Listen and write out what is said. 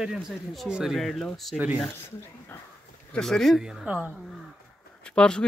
سریٖن۔ Red love Serena. سریٖن۔ آ۔ پرسُہ۔